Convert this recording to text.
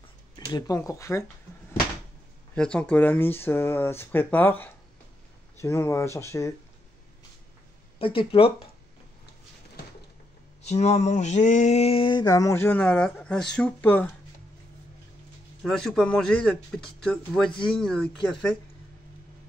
Je l'ai pas encore fait. J'attends que la miss se prépare. Sinon, on va chercher un paquet de clopes. Sinon, à manger, on a la soupe. La soupe à manger, la petite voisine qui a fait.